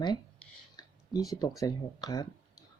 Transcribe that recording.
ไหม26ใส่6ครับ